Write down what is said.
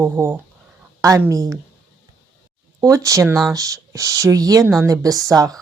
Амінь. Отче наш, що є на небесах.